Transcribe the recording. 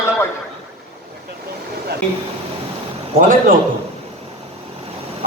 पाहिजे. कॉलेजला होतो.